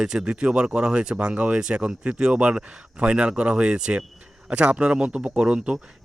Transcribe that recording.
হয়েছে, দ্বিতীয়বার করা হয়েছে, ভাঙ্গা হয়েছে, এখন তৃতীয়বার ফাইনাল করা হয়েছে। আচ্ছা, আপনারা মন্তব্য করুন তো।